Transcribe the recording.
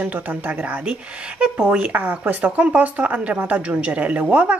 180 gradi e poi a questo composto andremo ad aggiungere le uova.